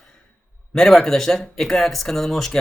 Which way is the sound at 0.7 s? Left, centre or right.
Centre.